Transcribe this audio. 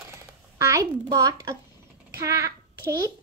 I bought a cape.